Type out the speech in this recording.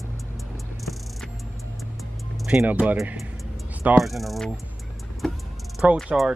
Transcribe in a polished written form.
Peanut butter, stars in the roof, ProCharge.